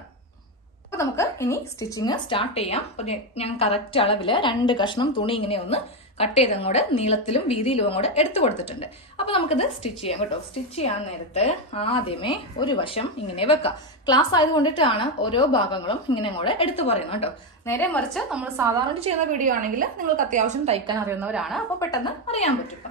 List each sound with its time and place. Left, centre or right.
0.9 s a woman's voice: centre
18.9 s a woman's voice: centre